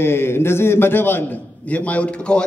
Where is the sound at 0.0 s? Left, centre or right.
Left.